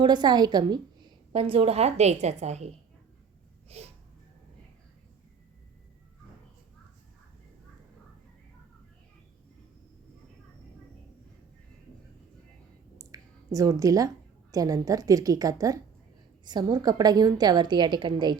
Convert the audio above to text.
थोडंसं आहे कमी, पण जोड हा द्यायचाच आहे. जोड दिला, त्यानंतर तिरकी कातर समोर कपडा घेऊन त्यावरती या ठिकाणी द्यायची.